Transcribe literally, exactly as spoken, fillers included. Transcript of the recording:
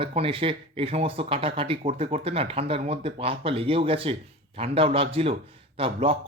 অনেকক্ষণ এসে এই সমস্ত কাটাকাটি করতে করতে না ঠান্ডার মধ্যে পা হাত পা লেগেও গেছে, ঠান্ডাও লাগছিল। তা ব্লগ।